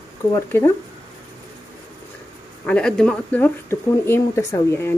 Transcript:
كور كده على قد ما أقدر تكون إيه متساوية يعني.